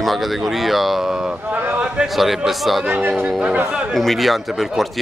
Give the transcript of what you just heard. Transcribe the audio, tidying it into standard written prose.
Prima categoria sarebbe stato umiliante per il quartiere.